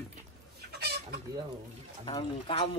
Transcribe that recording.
Ăn kia. Ăn cao.